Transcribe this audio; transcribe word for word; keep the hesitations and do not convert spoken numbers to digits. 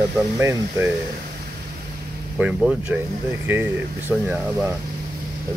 Talmente coinvolgente che bisognava.